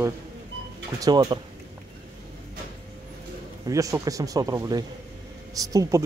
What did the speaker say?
Культиватор. Вешалка 700 рублей. Стул под